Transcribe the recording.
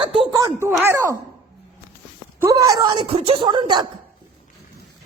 तू कोण? तू बाहेर हो, तू बाहेर हो आणि खुर्ची सोडून टाक.